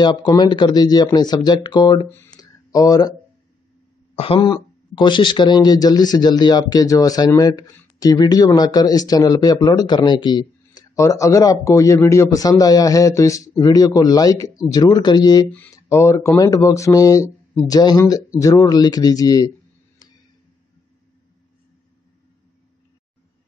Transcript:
आप कमेंट कर दीजिए अपने सब्जेक्ट कोड, और हम कोशिश करेंगे जल्दी से जल्दी आपके जो असाइनमेंट की वीडियो बनाकर इस चैनल पे अपलोड करने की। और अगर आपको ये वीडियो पसंद आया है तो इस वीडियो को लाइक ज़रूर करिए और कमेंट बॉक्स में जय हिंद ज़रूर लिख दीजिए।